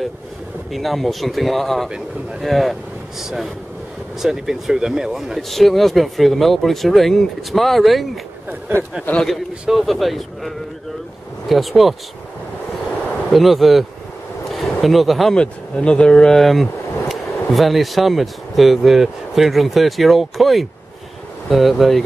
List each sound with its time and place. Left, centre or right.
0.7 s speech: centre
8.7 s speech: right
9.1 s a man's voice: left
9.7 s speech: centre
13.3 s speech: centre
14.5 s a sound: centre
15.3 s speech: centre